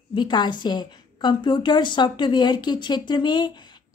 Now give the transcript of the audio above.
विकास है। Computer software के क्षेत्र में।